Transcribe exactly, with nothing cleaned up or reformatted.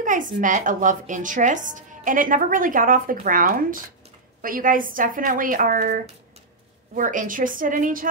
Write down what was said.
You guys met a love interest and it never really got off the ground, but you guys definitely are, were interested in each